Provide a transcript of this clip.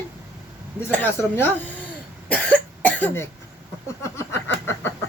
Hindi sa classroom niya? Tinik.